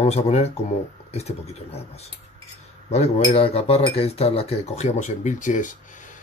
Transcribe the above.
Vamos a poner como este poquito nada más, ¿vale? Como veis la alcaparra, que esta es la que cogíamos en Vilches.